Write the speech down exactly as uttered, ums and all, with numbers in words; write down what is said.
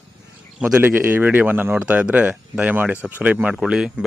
ಮೊದಲಿಗೆ ಈ ವಿಡಿಯೋವನ್ನು ನೋಡ್ತಾ ಇದ್ದರೆ ದಯಮಾಡಿ ಸಬ್ಸ್ಕ್ರೈಬ್ ಮಾಡ್ಕೊಳ್ಳಿ.